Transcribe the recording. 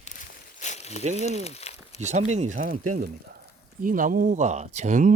200년, 2, 300년 이상은 된 겁니다. 이 나무가 정말.